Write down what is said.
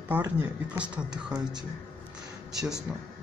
Парни, и просто отдыхайте. Честно.